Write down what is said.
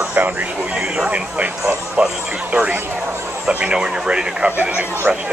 Boundaries we'll use are in plane plus 230. Let me know when you're ready to copy the new crest.